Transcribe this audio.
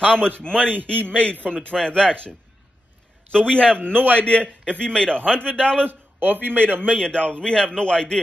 How much money he made from the transaction. So we have no idea if he made $100 or if he made $1 million. We have no idea.